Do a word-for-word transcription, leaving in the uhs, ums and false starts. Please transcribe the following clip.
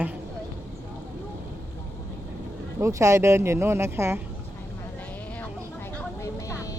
ลูกชายเดินอยู่นู่นนะคะ มาแล้วลูกชายของแม่แม่